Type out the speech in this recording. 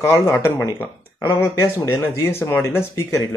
காலும் அட்டன் பண்ணிக்கலாம். ஆனால் உங்களால் பேச முடியாது, ஏன்னா ஜிஎஸ்எம் ஆடியில் ஸ்பீக்கர் இல்லை.